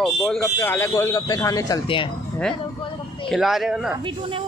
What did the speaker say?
गोलगप्पे वाला, गोलगप्पे खाने चलते हैं। खिला रहे हो ना? अभी तूने।